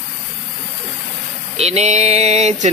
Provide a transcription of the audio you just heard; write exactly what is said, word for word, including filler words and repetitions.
Ini.